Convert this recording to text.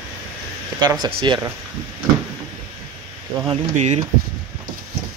Este carro se cierra. Hay que bajarle un vidrio.